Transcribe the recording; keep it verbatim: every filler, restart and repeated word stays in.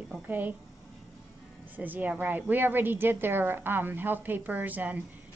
Okay? He says, yeah, right. We already did their um, health papers and.